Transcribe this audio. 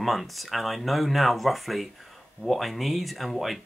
Months, and I know now roughly what I need and what I